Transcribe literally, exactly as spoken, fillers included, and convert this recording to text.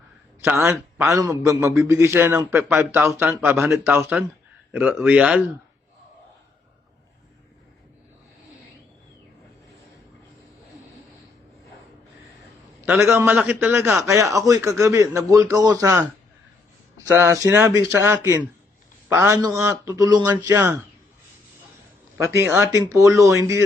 Saan? Paano mag- magbibigay sila ng five thousand, five hundred thousand real? Talagang malaki talaga. Kaya ako'y kagabi, nagulat ako sa sa sinabi sa akin, paano nga tutulungan siya? Pati ang ating polo, hindi.